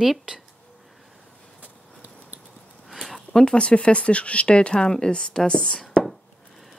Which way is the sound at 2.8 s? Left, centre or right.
Centre.